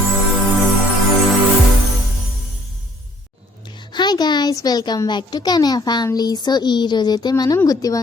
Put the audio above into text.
Hi guys, welcome back to Kanaya family. So ఈ రోజైతే మనం గుత్తి.